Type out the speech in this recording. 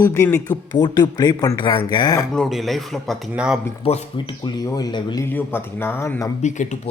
போட்டு ப்ளே பண்ணுறாங்க. நம்மளுடைய லைஃப்பில் பார்த்தீங்கன்னா பிக் பாஸ் வீட்டுக்குள்ளேயோ இல்லை வெளியிலையோ பார்த்தீங்கன்னா நம்பி கெட்டு.